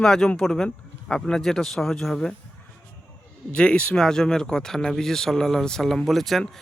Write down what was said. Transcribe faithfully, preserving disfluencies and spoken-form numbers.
আজম পড়বেন, আপনার যেটা সহজ হবে। যে ইসমে আজমের কথা নবীজি সাল্লাল্লাহু সাল্লাম বলেছেন।